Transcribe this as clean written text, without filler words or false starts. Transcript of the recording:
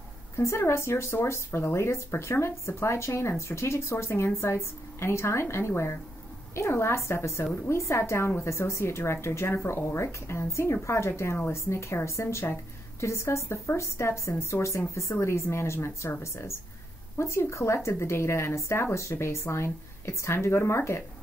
Consider us your source for the latest procurement, supply chain, and strategic sourcing insights anytime, anywhere. In our last episode, we sat down with Associate Director Jennifer Ulrich and Senior Project Analyst Nick Harasymczuk to discuss the first steps in sourcing facilities management services. Once you've collected the data and established a baseline, it's time to go to market.